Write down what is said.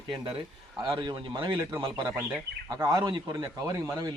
ಕೇಂಡರ್ ಆರು ಒಂಜಿ ಮನವಿ ಲೆಟರ್ ಮಲ್ಪರ ಪಂಡೆ. ಅಕ ಆರು ಒಂಜಿ ಕೊರ್ನ ಕವರಿಂಗ್ ಮನವಿ.